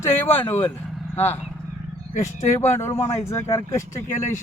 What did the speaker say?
हे भांडवल, हा कष्ट हे भांडवल म्हणायचं, कारण कष्ट केल्याशिवाय.